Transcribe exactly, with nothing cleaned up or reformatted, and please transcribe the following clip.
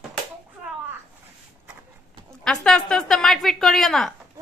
আস্তে আস্তে আস্তে, মারপিট করিও না।